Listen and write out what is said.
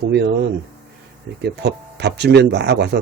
보면 이렇게 밥 주면 막 와서.